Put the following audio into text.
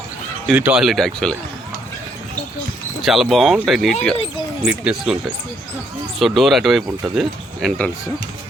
ఇది toilet actually చాలా బాగుంటాయి, నీట్గా నీట్నెస్గా ఉంటాయి. సో డోర్ అటువైపు ఉంటుంది ఎంట్రన్స్.